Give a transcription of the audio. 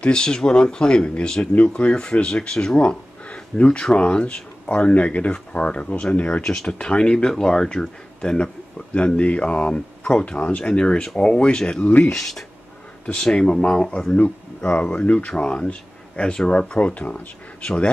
This is what I'm claiming, is that nuclear physics is wrong. Neutrons are negative particles, and they are just a tiny bit larger than the protons, and there is always at least the same amount of neutrons as there are protons. So that